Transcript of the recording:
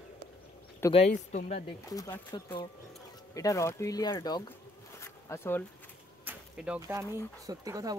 তো গাইস তোমরা দেখতেই পাচ্ছ, তো এটা রটউইলিয়ার ডগ। আসল এই ডগটা আমি সত্যি কথা।